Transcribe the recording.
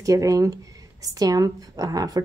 Thanksgiving stamp for.